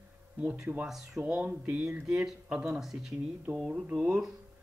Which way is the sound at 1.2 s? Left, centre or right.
Centre.